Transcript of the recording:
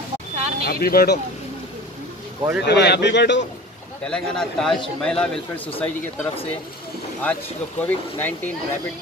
आप भी बैठो, आप भी बैठो। तेलंगाना ताज महिला वेलफेयर सोसाइटी की तरफ से आज जो कोविड-19 रैपिड।